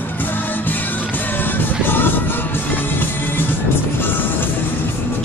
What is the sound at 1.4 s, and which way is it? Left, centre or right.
Music, left.